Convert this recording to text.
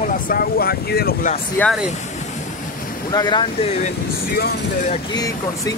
Las aguas aquí de los glaciares, una grande bendición desde aquí con 5.